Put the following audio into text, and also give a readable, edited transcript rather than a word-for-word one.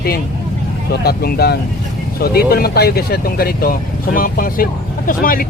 So 300. So dito naman tayo guys, itong ganito sa mga pang ito sa mga.